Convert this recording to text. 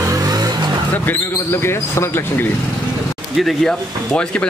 सब गर्मियों के मतलब के है समर कलेक्शन के लिए। ये देखिए आप बॉयज़ के।